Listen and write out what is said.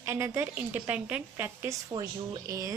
Another independent practice for you is